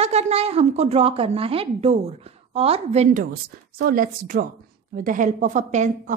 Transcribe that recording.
करना है हमको? ड्रॉ करना है डोर और windows. So let's draw with the help of a pen.